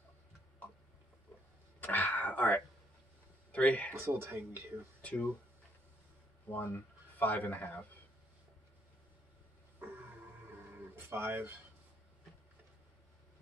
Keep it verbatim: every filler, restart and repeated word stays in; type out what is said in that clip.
All right. Three, It's a little tangy too. two, one, five and a half. Five.